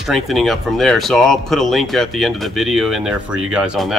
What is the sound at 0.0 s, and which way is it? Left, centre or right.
Speech, centre.